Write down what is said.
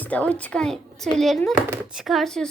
İşte o çıkan tüylerini çıkartıyorsunuz.